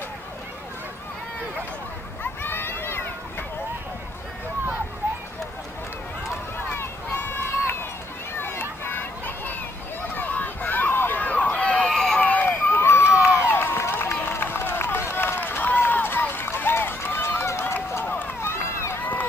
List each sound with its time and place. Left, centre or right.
2.4 s a sound: left
6.7 s run: left
8.4 s a sound: left
11.8 s run: centre
12.2 s run: left
13.4 s crowd: left
14.1 s run: left
18.5 s run: left